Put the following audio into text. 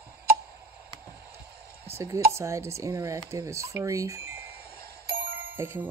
It's a good site. It's interactive. It's free. They can